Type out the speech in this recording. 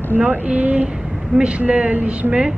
No i myśleliśmy,